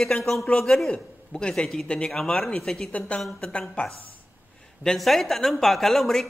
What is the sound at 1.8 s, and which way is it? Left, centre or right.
A man's voice, centre.